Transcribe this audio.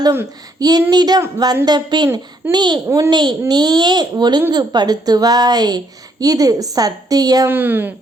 என்னிடம் வந்த பின் நீ உன்னை நீயே ஒழுங்குபடுத்துவாய். இது சத்தியம்.